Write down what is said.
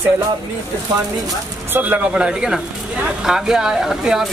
सैलाब नहीं, तूफान नहीं, सब लगा पड़ा है, ठीक है ना। आगे आते आप।